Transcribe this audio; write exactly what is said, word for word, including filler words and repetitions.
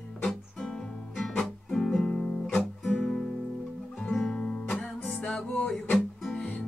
Нам с тобою.